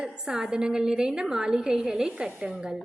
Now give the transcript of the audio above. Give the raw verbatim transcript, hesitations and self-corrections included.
சாதனங்கள் நிறைந்த மாளிகைகளை கட்டுங்கள்.